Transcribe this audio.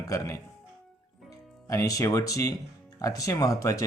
करणे. आणि शेवटची अतिशय महत्त्वाची.